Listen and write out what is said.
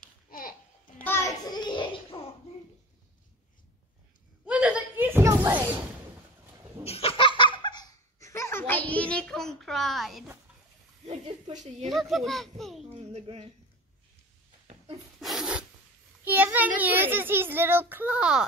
Oh, it's the unicorn. When there's an easier way? My unicorn cried. I just pushed the unicorn Look at that thing. On the ground. He even uses his little claw.